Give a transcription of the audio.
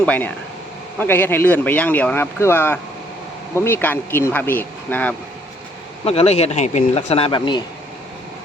ไปเนี่ย มันก็เฮ็ดให้เลื่อนไปอย่างเดียวนะครับ คือว่า บ่มีการกินผ้าเบรกนะครับ มันก็เลยเฮ็ดให้เป็นลักษณะแบบนี้